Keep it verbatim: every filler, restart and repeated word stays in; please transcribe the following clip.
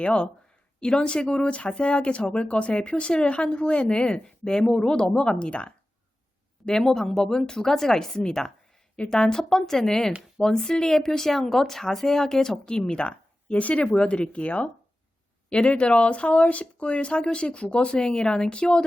이런 식으로 자세하게 적을 것에 표시를 한 후에는 메모로 넘어갑니다. 메모 방법은 두 가지가 있습니다. 일단 첫 번째는 먼슬리에 표시한 것 자세하게 적기입니다. 예시를 보여드릴게요. 예를 들어 사월 십구 일 사 교시 국어 수행이라는 키워드.